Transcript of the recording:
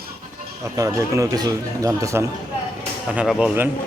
আপনারা যে কোনো কিছু জানতে চান আপনারা বলবেন।